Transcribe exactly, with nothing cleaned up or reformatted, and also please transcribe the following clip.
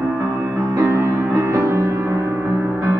(no speech)